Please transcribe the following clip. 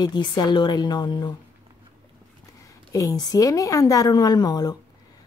Disse allora il nonno. E insieme andarono al molo.